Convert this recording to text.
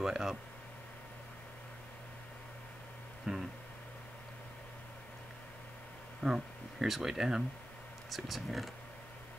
Way up. Oh, here's a way down. Let's see what's in here.